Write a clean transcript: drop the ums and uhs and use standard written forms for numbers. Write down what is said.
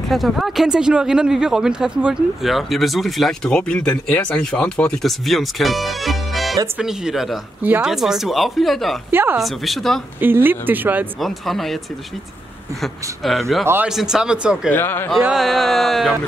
Ja, könnt ihr euch nur erinnern, wie wir Robin treffen wollten? Ja. Wir besuchen vielleicht Robin, denn er ist eigentlich verantwortlich, dass wir uns kennen. Jetzt bin ich wieder da. Ja, und jetzt bist du auch wieder da. Ja. Wieso bist du da? Ich liebe die Schweiz. Wohnt Hanna jetzt in der Schweiz? Ja. Ah, ihr sind zusammengezogen. Ja. Ja. Wir haben eine